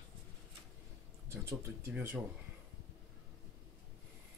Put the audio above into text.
じゃあちょっと行ってみましょう。